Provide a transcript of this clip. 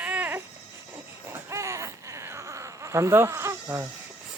Kam to?